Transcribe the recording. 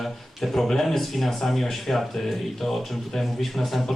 te problemy z finansami oświaty i to, o czym tutaj mówiliśmy na samym